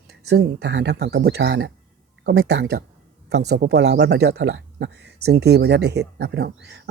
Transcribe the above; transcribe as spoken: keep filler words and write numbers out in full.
ซึ่งทหารทางฝั่งกัมพูชาเนี่ย ก็ไม่ต่างจากฝั่งสปปลาวบ้านบ่าวยอดเท่าไหร่นะซึ่งที่บ่าวยอดได้เห็นนะพี่น้อง